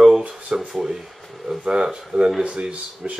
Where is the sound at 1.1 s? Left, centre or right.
Centre.